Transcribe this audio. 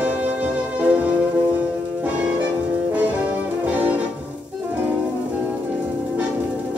(no speech)